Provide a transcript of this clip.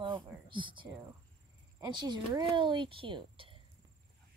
Clovers too. And she's really cute.